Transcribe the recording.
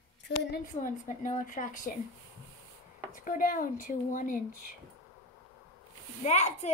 So an influence, but no attraction. Let's go down to 1 inch. That's